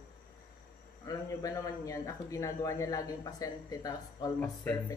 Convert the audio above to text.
Alam niyo ba naman yan, ako ginagawa niya laging pasente, tapos almost perfect.